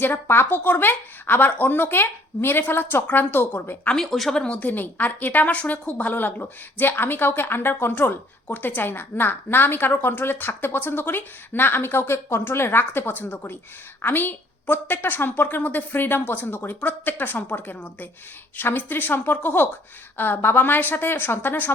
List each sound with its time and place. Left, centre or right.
0.0 s a woman's voice: left
3.9 s speech: centre
4.4 s a woman's voice: left